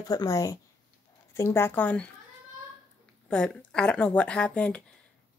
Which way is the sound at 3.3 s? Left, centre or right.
Centre.